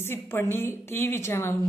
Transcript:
Visit பண்ணி TV channel.